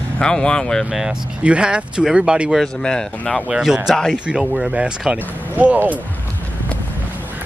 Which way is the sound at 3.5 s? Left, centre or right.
Centre.